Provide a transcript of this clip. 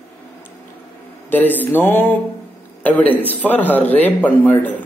There is no evidence for her rape and murder.